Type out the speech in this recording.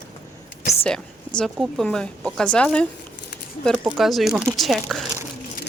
Все, закупи ми показали. Тепер показую вам чек.